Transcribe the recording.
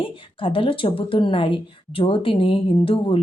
కథలు చెబుతున్నాయి. జ్యోతిని హిందువులు.